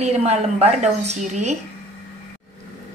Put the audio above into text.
5 lembar daun sirih.